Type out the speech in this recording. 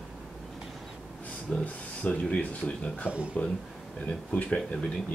The surgery is a solution to cut open and then push back everything.